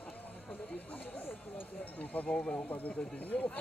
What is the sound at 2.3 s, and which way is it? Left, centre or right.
Speech, left.